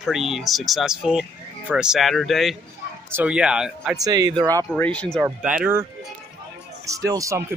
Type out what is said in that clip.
Pretty successful for a Saturday. So yeah, I'd say their operations are better. Still some could